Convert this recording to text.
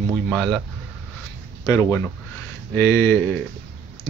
Muy mala. Pero bueno.